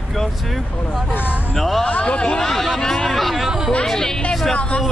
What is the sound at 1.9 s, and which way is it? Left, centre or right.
Speech, left.